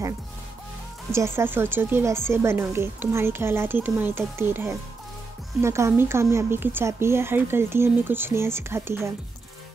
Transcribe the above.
है। जैसा सोचोगे वैसे बनोगे। तुम्हारे ख्यालात ही तुम्हारी तकदीर है। नाकामी कामयाबी की चाबी है। हर गलती हमें कुछ नया सिखाती है।